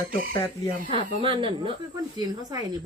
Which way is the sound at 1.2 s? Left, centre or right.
Right.